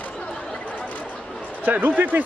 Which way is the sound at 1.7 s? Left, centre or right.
Right.